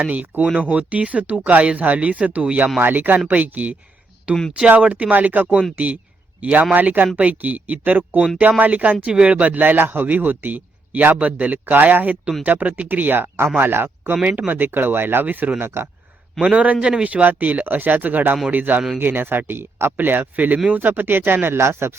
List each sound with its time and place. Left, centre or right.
0.1 s a man's voice: right
9.0 s a man's voice: right
14.3 s speech: right
16.4 s a man's voice: right